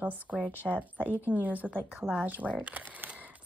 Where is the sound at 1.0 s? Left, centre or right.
Right.